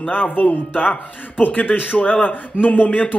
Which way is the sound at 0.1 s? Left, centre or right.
Left.